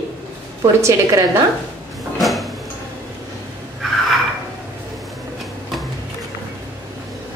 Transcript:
பொரிச்சு எடுக்கிறது தான்.